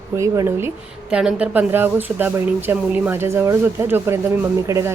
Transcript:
पोळी बनवली. त्यानंतर 15 ऑगस्ट होता, बहिणींच्या मुली माझ्याजवळच होत्या जोपर्यंत मी मम्मीकडे.